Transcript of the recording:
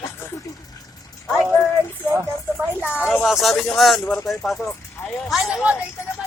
Hi girls! Welcome to my life! Ano masasabi nyo ngayon? Wala tayong pasok. Ay, nako, dito naman.